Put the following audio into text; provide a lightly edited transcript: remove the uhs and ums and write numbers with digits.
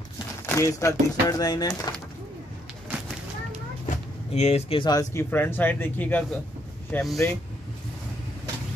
ये इसका तीसरा डिज़ाइन है। ये इसके साथ इसकी फ्रंट साइड देखिएगा, शैम्ब्रे।